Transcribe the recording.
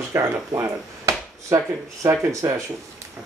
Guy on the planet. Second session.